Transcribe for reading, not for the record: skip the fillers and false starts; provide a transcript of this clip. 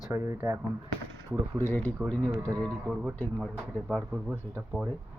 6 ওইটা এখন পুরোপুরি রেডি করিনি, ওইটা রেডি করবো, ঠিক মার্কেটে বার করবো সেটা পরে।